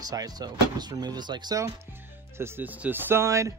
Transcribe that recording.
Side. So just remove this like so. Set this to the side.